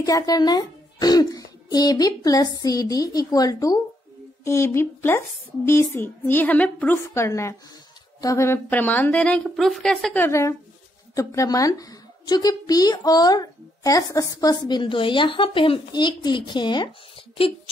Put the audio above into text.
क्या करना है, AB plus CD equal to AB plus BC, ये हमें प्रूफ करना है। तो अब हमें प्रमाण दे रहे हैं कि प्रूफ कैसे कर रहे हैं। तो प्रमाण, चूंकि P और S स्पर्श बिंदु है, यहाँ पे हम एक लिखे हैं कि।